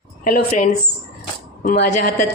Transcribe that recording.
Hello friends, माझ्या हातात.